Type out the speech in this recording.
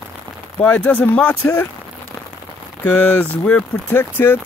But it doesn't matter, because we're protected.